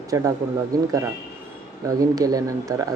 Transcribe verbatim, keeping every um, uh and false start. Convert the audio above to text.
टाकून log in करा. Log in केल्यानंतर.